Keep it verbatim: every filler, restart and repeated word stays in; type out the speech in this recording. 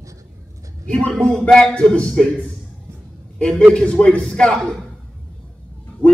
He would move back to the States and make his way to Scotland.